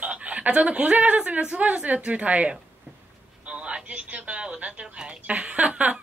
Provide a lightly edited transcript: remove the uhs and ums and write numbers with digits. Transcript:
아, 저는 고생하셨습니다, 수고하셨습니다 둘 다예요. 아티스트가 원하는 대로 가야지.